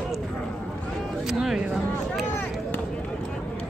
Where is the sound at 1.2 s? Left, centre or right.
Centre.